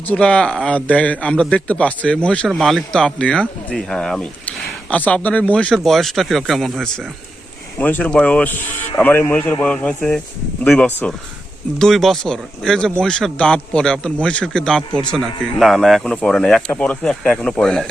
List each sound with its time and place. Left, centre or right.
0.1 s a man's voice: left
2.5 s speech: centre
2.9 s a man's voice: centre
4.4 s speech: left
5.7 s speech: centre
7.8 s a man's voice: left
9.5 s speech: left
10.8 s a man's voice: left
11.8 s a man's voice: centre
15.2 s a man's voice: centre
16.7 s a man's voice: left